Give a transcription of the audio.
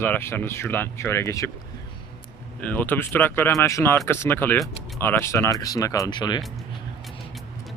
Araçlarınızı şuradan şöyle geçip. Otobüs durakları hemen şunun arkasında kalıyor. Araçların arkasında kalmış oluyor.